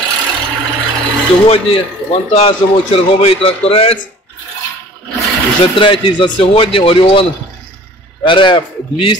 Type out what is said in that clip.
Сьогодні вантажимо черговий тракторець. Вже третій за сьогодні, Оріон РФ 200.